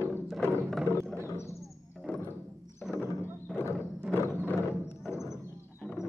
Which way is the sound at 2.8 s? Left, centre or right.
Centre.